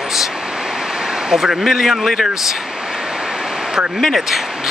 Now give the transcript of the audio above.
Over 1 million liters per minute.